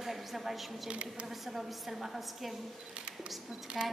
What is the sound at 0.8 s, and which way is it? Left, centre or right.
Speech, right.